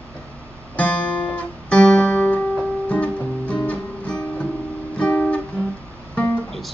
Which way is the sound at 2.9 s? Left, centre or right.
Left.